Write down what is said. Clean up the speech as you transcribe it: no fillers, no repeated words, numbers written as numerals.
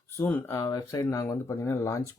சூன் website நாங்கள் வந்து பார்த்திங்கன்னா லான்ச்.